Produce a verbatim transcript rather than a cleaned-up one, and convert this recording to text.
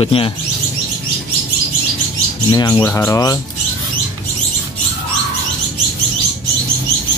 Berikutnya ini anggur Harold.